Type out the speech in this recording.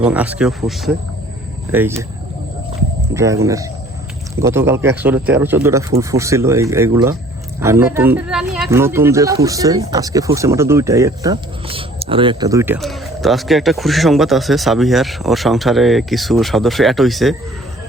এবং আজকেও ফুটছে। এই যে ড্রাগনের গতকালকে অ্যাকচুয়ালি 13-14টা ফুল ফুটছিল এইগুলো। আর নতুন নতুন যে ফুটছে আজকে ফুটছে মাত্র দুইটাই, একটা আর ওই একটা, দুইটা। তো আজকে একটা খুশি সংবাদ আছে সাবিহার, ওর সংসারে কিছু সদস্য অ্যাড হইছে।